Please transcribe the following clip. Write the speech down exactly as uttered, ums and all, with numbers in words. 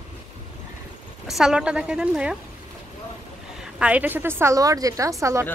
সালোয়ারটা দেখাই দেন ভাইয়া। আর এটার সাথে সালোয়ার যেটা, সালোয়ারটা।